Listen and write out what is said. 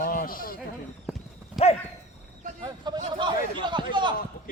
아, 씨.